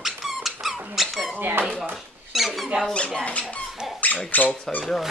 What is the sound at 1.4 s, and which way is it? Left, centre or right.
Speech, right.